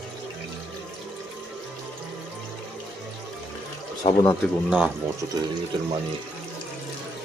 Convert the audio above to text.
寒なってくんな、もうちょっと言うてる間に。